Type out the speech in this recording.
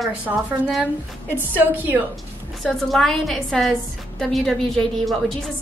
Ever saw from them. It's so cute. So it's a lion, it says WWJD, what would Jesus